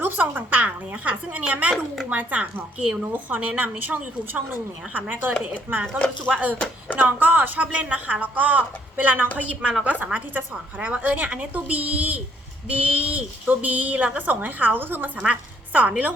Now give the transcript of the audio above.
รูปทรงต่างๆอะไรเงี้ยค่ะ ซึ่งอันเนี้ยแม่ดูมาจากหมอเกลเนอะเขาแนะนำในช่อง YouTube ช่องหนึ่งเนี้ยค่ะ แม่ก็เลยไป F มา ก็รู้สึกว่าเออ น้องก็ชอบเล่นนะคะ แล้วก็เวลาน้องเขาหยิบมาเราก็สามารถที่จะสอนเขาได้ว่าเออเนี่ยอันนี้ตัว B B ตัว B แล้วก็ส่งให้เขาก็คือมันสามารถสอนในเรื่อง